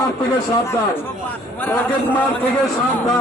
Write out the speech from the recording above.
থেকে সাবধান, পকেট মার থেকে সাবধান।